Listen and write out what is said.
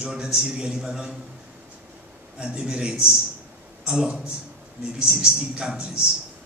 Jordan, Syria, Lebanon, and Emirates. A lot, maybe 16 countries.